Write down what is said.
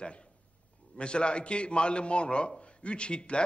Mesela 2 Marilyn Monroe, 3 Hitler.